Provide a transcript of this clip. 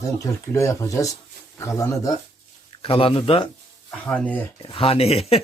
4 kilo yapacağız. Kalanı da Kalanı da haneye. Haneye.